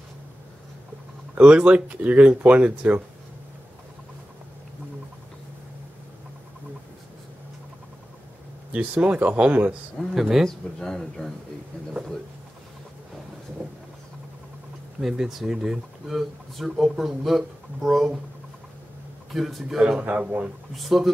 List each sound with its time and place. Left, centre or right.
1.4 s speech: right
8.7 s speech: right
10.0 s speech: centre
15.0 s speech: centre
19.3 s a man's voice: centre
19.8 s speech: right
20.7 s a man's voice: centre